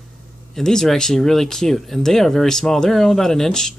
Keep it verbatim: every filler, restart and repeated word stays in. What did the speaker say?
And these are actually really cute, and they are very small. They're only about an inch.